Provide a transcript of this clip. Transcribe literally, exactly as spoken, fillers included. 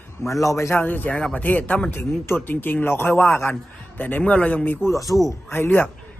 เหมือนเราไปสร้างชื่อเสียงให้กับประเทศ ถ้ามันถึงจุดจริง ๆ เราค่อยว่ากัน แต่ในเมื่อเรายังมีคู่ต่อสู้ให้เลือก